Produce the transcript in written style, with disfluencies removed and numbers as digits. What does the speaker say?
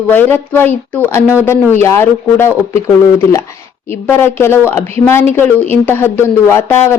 ವೈರತ್ವ ಇತ್ತು ಅನ್ನೋದನ್ನು ಯಾರೂ ಕೂಡ ಒಪ್ಪಿಕೊಳ್ಳುವುದಿಲ್ಲ. ಇಬ್ಬರ ಕೆಲವು ಅಭಿಮಾನಿಗಳು ಇಂತಹದ್ದೊಂದು ವಾತಾವರಣ.